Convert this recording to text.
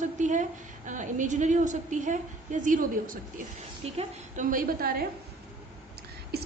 सकती है, इमेजिनरी हो सकती है या ज़ीरो भी हो सकती है, ठीक है। तो हम वही बता रहे हैं। इस।